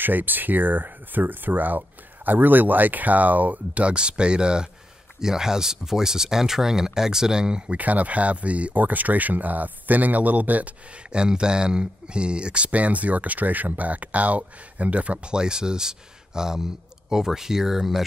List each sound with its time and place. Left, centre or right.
0.0 s speech: right
11.1 s speech: centre